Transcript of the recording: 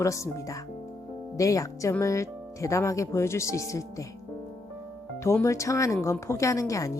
물었습니다. 내 약점을 대담하게 보여줄 수 있을 때. 도움을 청하는 건 포기하는 게 아니에요.